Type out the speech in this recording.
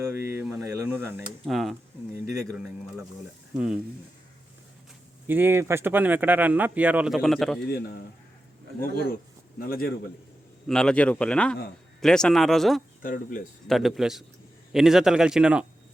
అవి మన ఎలనూరు అన్నాయి. ఇంటి దగ్గర ఉన్నాయి, ఇంక మళ్ళీ పోలే. ఇది ఫస్ట్ పందెం ఎక్కడ అన్న పిఆర్ వాళ్ళతో కొన్న తర్వాత? ఇది నా మోపూరు నల్లజేరుపల్లి. నల్లజేరుపల్లినా? ప్లేస్ అన్న ఆ రోజు? Third place. Third place. ఎన్ని జతలు కలిసిండనో?